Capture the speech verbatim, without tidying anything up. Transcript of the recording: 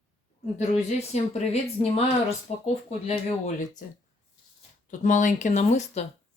Друзі, всім привіт! Знімаю розпаковку для Віоліті. Тут маленьке намисто.